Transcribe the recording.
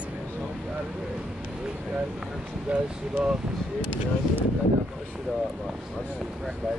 So we got it. You got shit off and shit, you know what I mean? I got my shit off. My shit right.